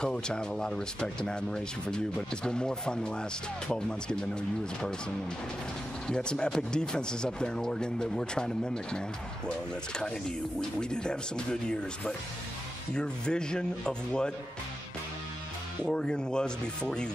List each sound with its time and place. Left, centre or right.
0.0 s speech: centre
6.0 s speech: centre
10.8 s speech: left
12.9 s speech: left
15.8 s speech: centre